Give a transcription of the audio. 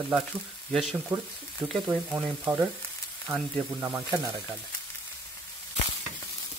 ላችሁ የሽንኩርት ዱቄት ወይም onion powder 1 የቡና ማንኪያ እናደርጋለን።